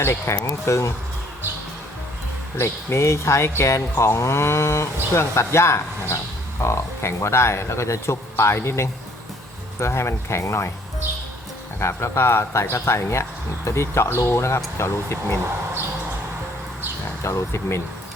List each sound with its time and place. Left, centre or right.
0.0 s speech: left
0.4 s speech: left
2.6 s speech: left
11.8 s speech: left
17.2 s speech: left